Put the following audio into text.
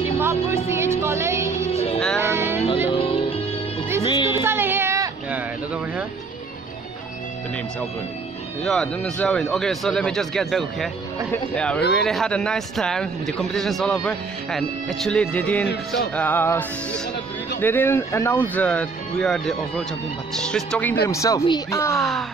Dimapur CH College. And hello. This is Kumsale here. Yeah, look over here. The name's Alvin. Yeah, the name's Alvin. Okay, so let me just get back, okay? Yeah, we really had a nice time. The competition's all over, and actually they didn't announce that we are the overall champion, but he's talking to himself. We are.